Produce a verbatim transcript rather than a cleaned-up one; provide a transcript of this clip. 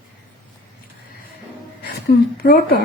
Proton.